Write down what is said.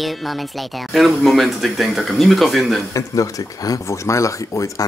Moments later. En op het moment dat ik denk dat ik hem niet meer kan vinden. En toen dacht ik, hè, volgens mij lag hij ooit aan.